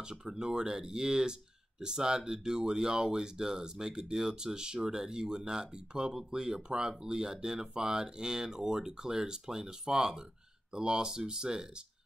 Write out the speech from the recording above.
Entrepreneur that he is, decided to do what he always does, make a deal to assure that he would not be publicly or privately identified and or declared as plaintiff's father, the lawsuit says.